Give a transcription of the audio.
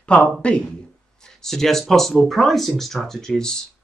Part B suggests possible pricing strategies.